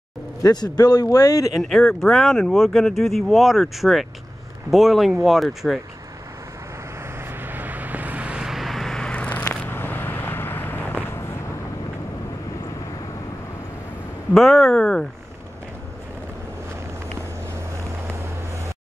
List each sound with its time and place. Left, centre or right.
0.4 s a man's voice: left
1.6 s speech: centre
7.4 s vehicle: right
8.5 s vehicle: centre
9.1 s vehicle: centre; by 11.3 s left
14.3 s speech: centre